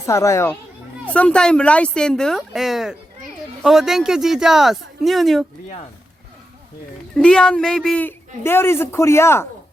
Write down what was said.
살아요. Sometimes rice and 예. Oh, thank you, Jesus. New, new. Lian. Lian, maybe there is Korea.